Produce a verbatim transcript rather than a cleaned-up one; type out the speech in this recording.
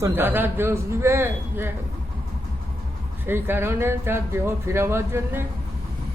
দাদা দোষ দিবে যে সেই কারণে তার দেহ ফিরাবার জন্যে।